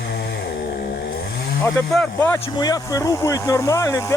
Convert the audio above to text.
А тепер бачимо, як вирубують нормальне.